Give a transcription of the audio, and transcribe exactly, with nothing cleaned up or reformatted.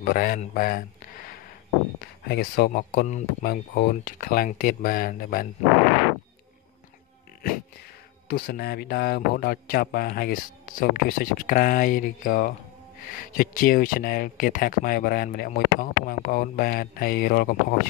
បុរាណបាទហើយក៏សូមអរគុណពុកម៉ែបងប្អូនជាខ្លាំងទៀតបាទដែលបានទស្សនាពីដើមរហូតដល់ចប់បាទហើយក៏សូមជួយ Subscribe ឬក៏ចុចជាវ Channel គាថាខ្មែរបុរាណម្នាក់មួយផងពុកម៉ែបងប្អូនបាទហើយរាល់កំហុស។